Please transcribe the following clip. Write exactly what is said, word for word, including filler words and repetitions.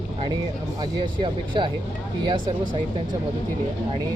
आणि माझी अशी अपेक्षा आहे की या सर्व साहित्यांच्या मदतीने आणि.